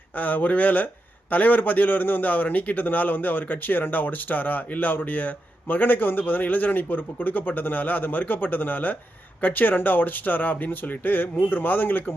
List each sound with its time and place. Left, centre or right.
0.2 s a man's voice: left